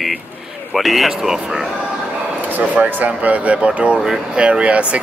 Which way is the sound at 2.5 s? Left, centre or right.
Right.